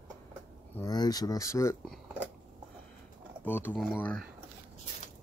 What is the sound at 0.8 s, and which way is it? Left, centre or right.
Speech, centre.